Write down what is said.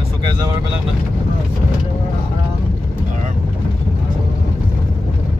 চকে যাৱাৰ বিলাক না? আৰাম।